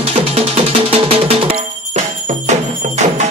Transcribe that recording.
(no speech)